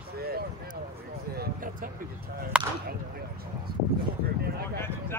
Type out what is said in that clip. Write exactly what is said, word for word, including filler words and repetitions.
You gotta tell people sometimes.